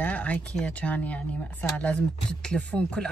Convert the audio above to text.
ايكيا كان يعني مأساة، لازم تتلفون كل.